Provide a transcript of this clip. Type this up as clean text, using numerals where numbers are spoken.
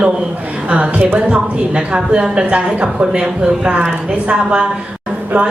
ลง เคเบิลท้องถิ่นนะคะ เพื่อกระจายให้กับคนในอำเภอปราณได้ทราบว่า